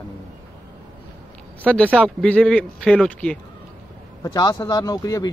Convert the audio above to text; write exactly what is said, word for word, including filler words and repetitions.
नहीं है। सर जैसे आप बीजेपी फेल हो चुकी है। पचास हजार नौकरियां।